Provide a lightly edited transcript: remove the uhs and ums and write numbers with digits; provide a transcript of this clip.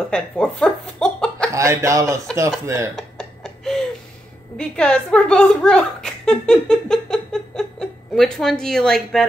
Had 4 for 4. High dollar stuff there. Because we're both broke. Which one do you like better?